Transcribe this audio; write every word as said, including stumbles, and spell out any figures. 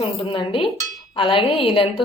ఉంటుందండి. అలాగే ఈ లెంత్.